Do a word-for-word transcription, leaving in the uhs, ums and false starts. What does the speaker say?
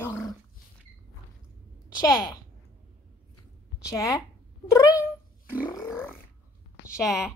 Chair. Chair. Ring. Chair.